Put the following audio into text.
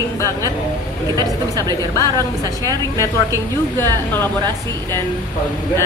Banget kita di situ bisa belajar bareng, bisa sharing, networking juga, kolaborasi, dan